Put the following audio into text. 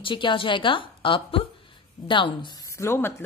नीचे क्या हो जाएगा? Up down. Slow मतलब।